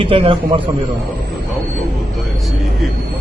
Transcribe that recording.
ಇದ್ದಾರೆ ಕುಮಾರಸ್ವಾಮಿ ಅವರು.